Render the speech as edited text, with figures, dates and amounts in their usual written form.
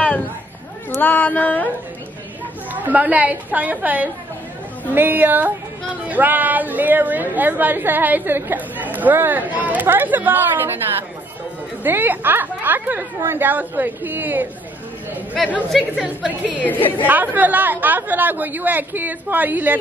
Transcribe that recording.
Lana, Monet, turn your face. Nia, Rye, Lyric. Everybody say hey to the girl. First of all, I could have sworn that was for the kids. Baby, them chicken tenders for the kids. I feel like when you at kids party, you let